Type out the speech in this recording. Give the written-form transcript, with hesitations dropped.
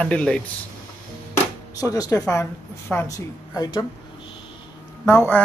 Candle lights. So just a fancy item. Now.